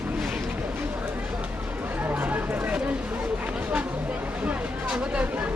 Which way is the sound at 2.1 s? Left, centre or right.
Centre.